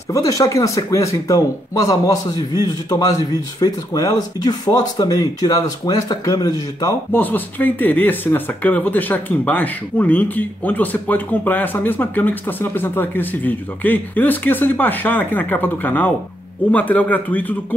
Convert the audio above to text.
Eu vou deixar aqui na sequência, então, umas amostras de vídeos, de tomadas de vídeos feitas com elas e de fotos também tiradas com esta câmera digital. Bom, se você tiver interesse nessa câmera, eu vou deixar aqui embaixo um link onde você pode comprar essa mesma câmera que está sendo apresentada aqui nesse vídeo, tá ok? E não esqueça de baixar aqui na capa do canal o material gratuito do